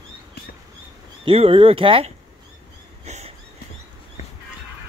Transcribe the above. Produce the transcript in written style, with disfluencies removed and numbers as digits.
Dude, are you okay?